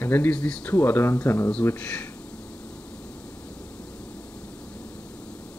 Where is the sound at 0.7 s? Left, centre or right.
Left.